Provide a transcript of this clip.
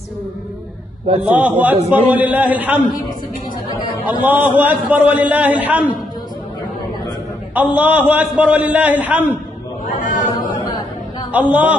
الله أكبر ولله الحمد. الله أكبر ولله الحمد. الله أكبر ولله الحمد. الله.